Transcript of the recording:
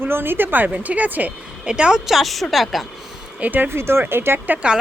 নিতে পারবেন, ঠিক আছে? এটাও 400 টাকা। এটার ভিতর এটা একটা কালার।